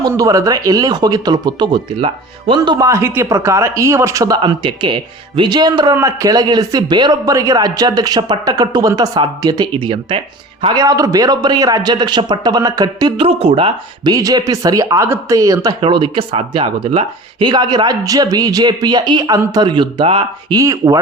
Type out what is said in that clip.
ಮುಂದುವರೆದ್ರೆ ಎಲ್ಲಿಗೆ ಹೋಗಿ ತಲುಪುತ್ತೋ ಗೊತ್ತಿಲ್ಲ. ಒಂದು ಮಾಹಿತಿಯ ಪ್ರಕಾರ ಈ ವರ್ಷದ ಅಂತ್ಯಕ್ಕೆ ವಿಜೇಂದ್ರನ ಕೆಳಗಿಳಿಸಿ ಬೇರೊಬ್ಬರಿಗೆ ರಾಜ್ಯಾಧ್ಯಕ್ಷ ಪಟ್ಟ ಕಟ್ಟುವಂತ ಸಾಧ್ಯತೆ ಇದೆಯಂತೆ. ಹಾಗೇನಾದ್ರೂ ಬೇರೊಬ್ಬರಿಗೆ ರಾಜ್ಯಾಧ್ಯಕ್ಷ ಪಟ್ಟವನ್ನ ಕಟ್ಟಿದ್ರೂ ಕೂಡ ಬಿಜೆಪಿ ಸರಿ ಆಗುತ್ತೆ ಅಂತ ಹೇಳೋದಕ್ಕೆ ಸಾಧ್ಯ ಆಗೋದಿಲ್ಲ. ಹೀಗಾಗಿ ರಾಜ್ಯ ಬಿಜೆಪಿಯ ಈ ಅಂತರ್ಯುದ್ಧ, ಈ ಒಳ